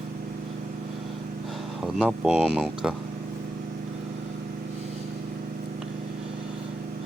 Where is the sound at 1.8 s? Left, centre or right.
Centre.